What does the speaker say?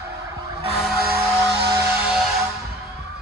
(no speech)